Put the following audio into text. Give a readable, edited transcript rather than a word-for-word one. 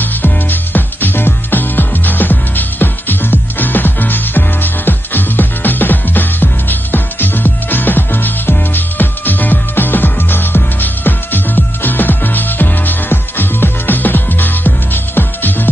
(no speech)